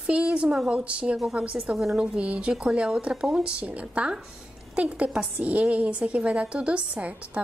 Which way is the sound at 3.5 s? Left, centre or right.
Right.